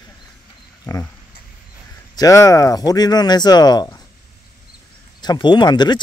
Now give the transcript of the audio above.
자, 홀인원 해서 참 보험 안 들었지.